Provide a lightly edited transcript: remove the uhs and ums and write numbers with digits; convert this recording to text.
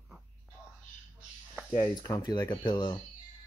Daddy's comfy like a pillow.